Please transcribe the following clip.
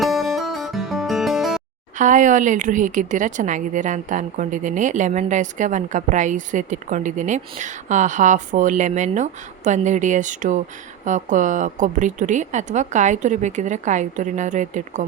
Hi all, ಎಲ್ಲರೂ ಹೇಗಿದ್ದೀರಾ? ಚೆನ್ನಾಗಿದ್ದೀರಾ ಅಂತ ಅಂದ್ಕೊಂಡಿದ್ದೀನಿ. Lemon ರೈಸ್ಗೆ 1 cup rice ಎತ್ತಿಟ್ಕೊಂಡಿದ್ದೀನಿ. Half lemon, ಒಂದು ಹಿಡಿಯಷ್ಟು ಕೊಬ್ಬರಿ ತುರಿ ಅಥವಾ ಕಾಯಿ ತುರಿ ಬೇಕಿದ್ದರೆ ಕಾಯಿ ತುರಿನಾದರೂ ಎತ್ತಿಟ್ಕೊಬೋದು.